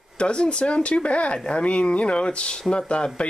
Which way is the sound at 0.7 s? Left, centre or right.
Left.